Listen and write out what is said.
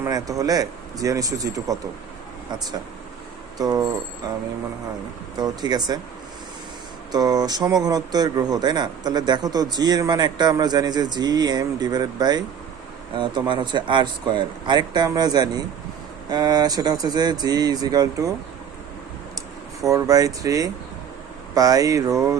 মান এত হলে G1 is to G2 কত? আচ্ছা, তো আমি মনে হয় তো ঠিক আছে। তো সমঘনত্বের গ্রহ, তাই না? তাহলে দেখো তো, জি এর মানে একটা আমরা জানি যে G M divided by তোমার হচ্ছে আর স্কোয়ার। আরেকটা আমরা জানি, সেটা হচ্ছে যে G is equal to 4/3 pi rho।